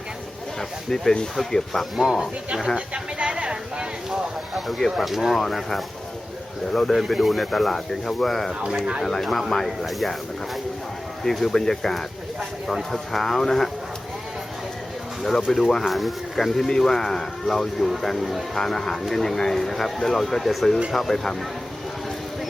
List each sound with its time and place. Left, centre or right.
0.9 s speech: centre
2.0 s speech: centre
2.7 s a sound: right
4.5 s speech: centre
7.1 s speech: centre
11.2 s speech: centre
12.4 s speech: centre
15.5 s speech: centre